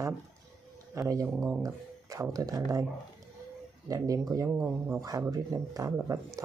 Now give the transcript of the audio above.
Đây là giống ngô nhập khẩu từ Thái Lan. Đặc điểm của giống ngô ngọt Hybrid 58 là bắp.